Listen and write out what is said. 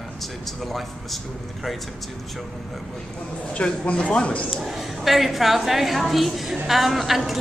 To the life of a school and the creativity of the children that work. Joe, one of the finalists. Very proud, very happy, and